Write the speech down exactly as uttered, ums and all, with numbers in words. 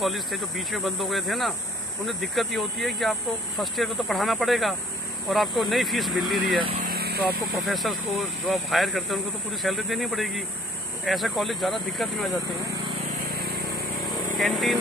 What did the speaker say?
College थे जो बीच में बंद हो गए थे ना, उन्हें दिक्कत ये होती है कि आपको फर्स्ट ईयर को तो पढ़ाना पड़ेगा और आपको नई फीस मिल नहीं रही है, तो आपको प्रोफेसर्स को जो आप हायर करते हैं उनको तो पूरी सैलरी देनी पड़ेगी। तो ऐसे कॉलेज ज़्यादा दिक्कत में आ जाते हैं। कैंटीन।